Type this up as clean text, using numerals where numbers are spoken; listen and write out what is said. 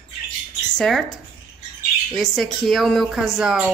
Certo? Esse aqui é o meu casal.